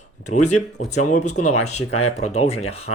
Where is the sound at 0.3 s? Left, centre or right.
Left.